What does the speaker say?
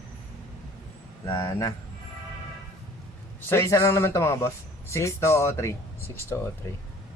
Wala na. So, isa lang naman to mga boss. 6203. 6203.